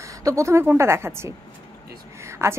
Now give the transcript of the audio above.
তো প্রথমে কোনটা দেখাচ্ছি? আচ্ছা।